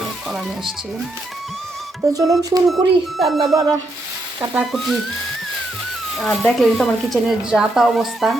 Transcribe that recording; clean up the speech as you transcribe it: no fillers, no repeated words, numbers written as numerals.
কলা নিয়ে আসছিলাম। তো চলুন শুরু করি রান্না বাড়া, কাটাকুটি। আর দেখলেন তো আমার কিচেনের যা তা অবস্থা।